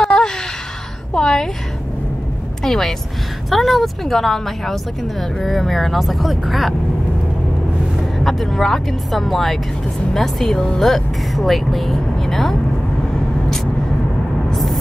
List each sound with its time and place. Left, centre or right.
0.1 s a sound: centre
1.1 s a woman's voice: centre
2.6 s speech: centre
8.2 s speech: centre
14.5 s vehicle: centre